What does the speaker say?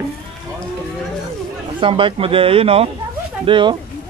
Isang bike mo dyan, yun oh. Hindi oh.